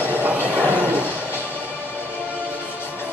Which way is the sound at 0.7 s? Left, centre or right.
Right.